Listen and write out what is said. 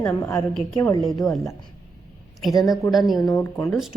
ನಮ್ಮ ಆರೋಗ್ಯಕ್ಕೆ ಒಳ್ಳೆಯದು ಅಲ್ಲ. ಇದನ್ನು ಕೂಡ ನೀವು ನೋಡಿಕೊಂಡು.